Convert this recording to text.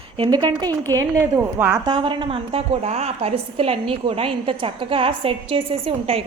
ఎందుకంటే ఇంకేం లేదు, వాతావరణం అంతా కూడా ఆ పరిస్థితులన్నీ కూడా ఇంత చక్కగా సెట్ చేసేసి ఉంటాయి.